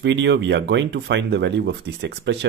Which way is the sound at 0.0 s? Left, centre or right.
Right.